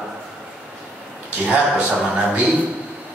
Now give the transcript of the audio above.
Jihad bersama Nabi.